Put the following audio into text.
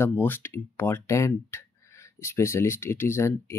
The most important specialist. It is an